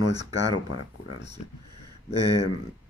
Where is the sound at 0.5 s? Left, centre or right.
Left.